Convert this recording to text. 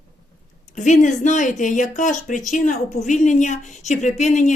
Ви не знаєте, яка ж причина уповільнення чи припинення.